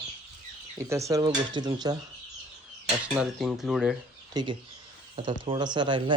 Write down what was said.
इतर सर्व गोष्टी तुमच्या असणार आहेत इन्क्लुडेड. ठीक आहे, आता थोडासा राहिला.